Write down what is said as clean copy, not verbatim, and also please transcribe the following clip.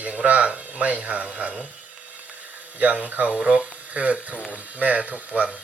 ยงร่างไม่ห่างหัน ยังเคารพเทิดทูนแม่ทุกวัน